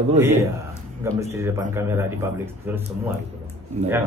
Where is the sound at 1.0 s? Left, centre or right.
Centre.